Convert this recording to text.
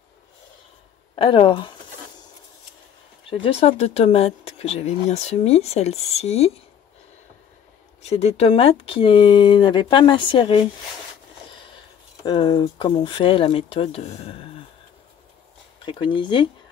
Alors, j'ai deux sortes de tomates que j'avais mis en semis. Celle-ci, c'est des tomates qui n'avaient pas macéré, comme on fait la méthode préconisée.